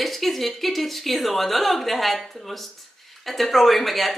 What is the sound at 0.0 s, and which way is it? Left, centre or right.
Speech, centre.